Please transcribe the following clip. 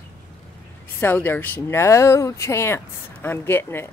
So there's no chance I'm getting it.